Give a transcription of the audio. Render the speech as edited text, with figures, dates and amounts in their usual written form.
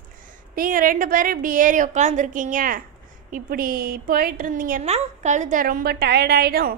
நீங்கள் ரெண்டு பேரும் இப்படி ஏறி உக்காந்துருக்கீங்க, இப்படி போயிட்டு இருந்தீங்கன்னா கழுதை ரொம்ப டயர்டாயிடும்.